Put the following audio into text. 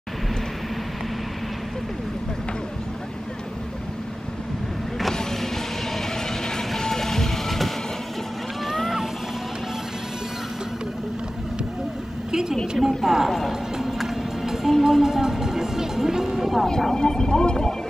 91メーター。予選越えのジャンプです。16メーターマイナス5.